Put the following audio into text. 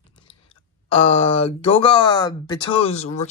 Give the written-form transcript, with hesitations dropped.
Goga Bitadze rookie.